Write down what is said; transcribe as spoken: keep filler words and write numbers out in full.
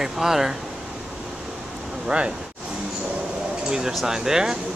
Harry Potter. All right. Weezer sign there.